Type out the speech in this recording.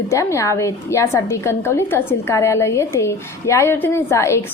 मिळावेत यासाठी कणकवली तहसील कार्यालय येथे या योजनेचा एक.